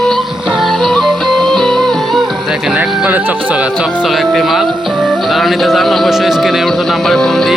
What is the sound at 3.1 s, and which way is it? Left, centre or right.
Speech, right.